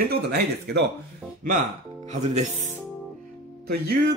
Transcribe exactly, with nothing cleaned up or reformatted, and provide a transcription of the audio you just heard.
ってことないですけど、まあ、外れです。という